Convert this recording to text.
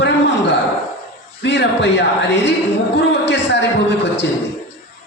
బ్రహ్మంగారు, వీరప్పయ్య అనేది ముగ్గురు ఒకేసారి భూమికి వచ్చింది.